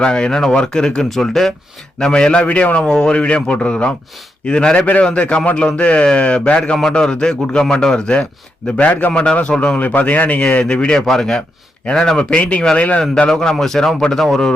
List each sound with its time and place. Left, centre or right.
0.0 s a man's voice: centre
1.1 s a man's voice: centre
2.4 s a man's voice: left
9.7 s a man's voice: left
13.0 s a man's voice: centre